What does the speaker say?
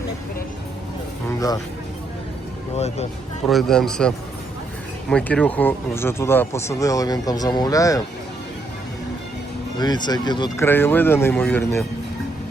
Да. Давайте пройдемося. Ми Кирюху вже туди посадили, він там замовляє. Дивіться, які тут краєвиди неймовірні.